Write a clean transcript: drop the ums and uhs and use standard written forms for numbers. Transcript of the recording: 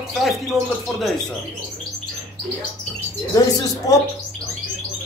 1500 voor deze. Deze is pop.